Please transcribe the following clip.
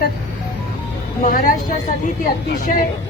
महाराष्ट्रासाठी ती अतिशय.